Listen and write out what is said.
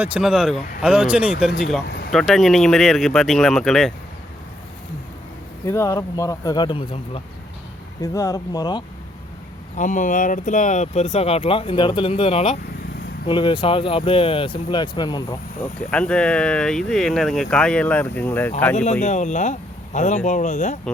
சின்னதாக இருக்கும். அதை வச்சு நீங்கள் தெரிஞ்சுக்கலாம். தொட்டாஞ்சினிங்க மாதிரியே இருக்குது பார்த்தீங்களா மக்களே. இது அரப்பு மரம். அதை காட்டு மச்சான் ஃபுல்லாக. இதுதான் அரப்பு மரம். ஆமாம், வேறு இடத்துல பெருசாக காட்டலாம். இந்த இடத்துல இருந்ததுனால உங்களுக்கு அப்படியே சிம்பிளாக எக்ஸ்பிளைன் பண்ணுறோம். ஓகே, அந்த இது என்னதுங்க, காயெல்லாம் இருக்குங்களே காஞ்சி அதெல்லாம் போய்? தேவையில்ல, அதெல்லாம் போடக்கூடாது.